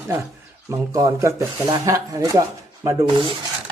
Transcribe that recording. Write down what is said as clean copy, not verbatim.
มังกรก็เสร็จไปแล้วฮะอันนี้ก็มาดู